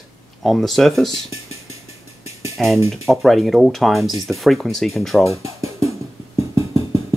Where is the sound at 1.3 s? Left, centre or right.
Right.